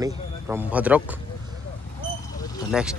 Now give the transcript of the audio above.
From Bhadrak. Next.